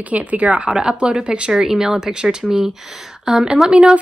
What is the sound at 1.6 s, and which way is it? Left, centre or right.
Speech, centre.